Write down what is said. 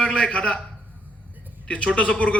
लागला एखादा, ते छोटस पोरग.